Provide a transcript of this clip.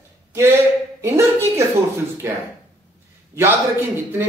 कि एनर्जी के सोर्सेज क्या है। याद रखें, जितने